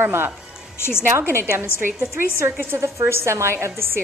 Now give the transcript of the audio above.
Warm-up. She's now going to demonstrate the three circuits of the first semi of the series.